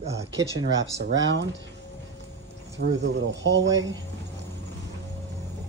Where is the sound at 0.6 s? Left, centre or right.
Right.